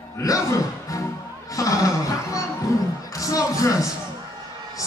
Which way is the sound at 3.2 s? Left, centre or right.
Left.